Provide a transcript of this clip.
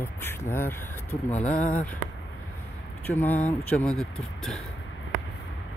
Qushlar, turnalar uchaman, uchaman deb turibdi.